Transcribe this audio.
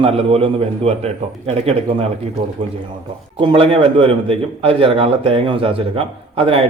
നല്ലതുപോലെ ഒന്ന് വെന്ത് വരട്ടെ കേട്ടോ. ഇടയ്ക്കിടയ്ക്ക് ഒന്ന് ഇളക്കിയിട്ട് കൊടുക്കുകയും ചെയ്യണം കേട്ടോ. കുമ്പളങ്ങ വെന്ത് വരുമ്പോഴത്തേക്കും അതിൽ ചേർക്കാനുള്ള തേങ്ങ ഒന്ന് ചതച്ചെടുക്കാം. അതിനായിട്ട്